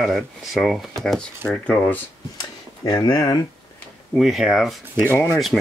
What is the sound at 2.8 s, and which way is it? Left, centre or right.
Speech, left.